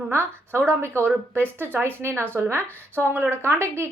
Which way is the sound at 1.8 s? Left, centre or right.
Right.